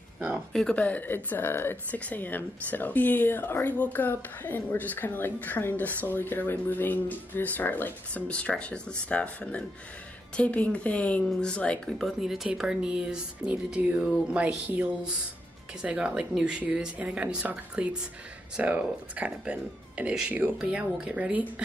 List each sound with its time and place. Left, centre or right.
0.5 s speech: centre
0.7 s speech: centre
12.0 s a woman's voice: centre